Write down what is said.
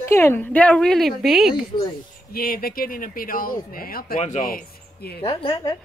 Chicken. They are really big. Yeah, they're getting a bit old now. But One's old. Yes, yeah. No.